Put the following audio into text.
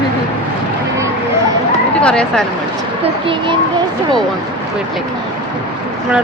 എന്നിട്ട് കുറേ സാധനം മേടിച്ചു. പോവാം വീട്ടിലേക്ക്. നമ്മളെ.